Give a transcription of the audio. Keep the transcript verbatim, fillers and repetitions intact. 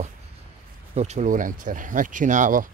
Locsolórendszer megcsinálva.